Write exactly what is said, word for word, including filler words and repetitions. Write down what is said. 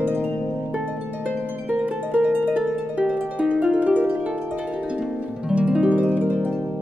(no speech)